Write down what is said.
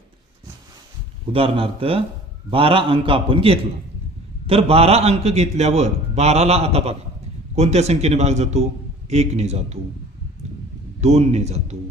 उदाहरणार्थ 12 अंक आपण घेतला तर 12 अंक घेतल्यावर 12ला आता बघा कोणत्या संख्येने भाग जातो? 1ने जातो, 2ने जातो.